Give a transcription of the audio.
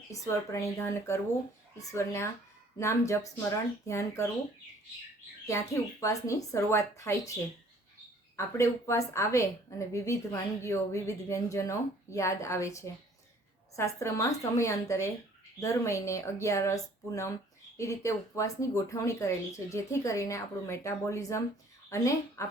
ઈશ્વર પ્રણિધાન કરવું, ઈશ્વરના નામ જપ, સ્મરણ, ધ્યાન કરવું, ત્યાંથી ઉપવાસની શરૂઆત થાય છે. આપણે ઉપવાસ આવે અને વિવિધ વાનગીઓ, વિવિધ વ્યંજનો યાદ આવે છે. શાસ્ત્રમાં સમયાંતરે દર મહિને અગિયારસ, પૂનમ એ રીતે ઉપવાસની ગોઠવણી કરેલી છે, જેથી કરીને આપણું મેટાબોલિઝમ અને